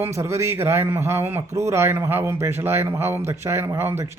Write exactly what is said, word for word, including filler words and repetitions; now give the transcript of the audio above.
ஓம் சர்வரீகராய நமஹ. ஓம் அக்ரூராய நமஹ. ஓம் பேஷலாய நமஹ. ஓம் தக்ஷாய நமஹ. ஓம் தட்சிண.